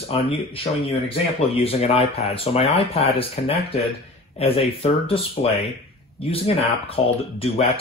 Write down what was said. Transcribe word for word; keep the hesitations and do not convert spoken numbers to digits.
On you, showing you an example of using an iPad. So my iPad is connected as a third display using an app called Duet.